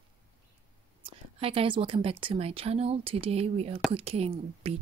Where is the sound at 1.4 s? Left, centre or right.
Right.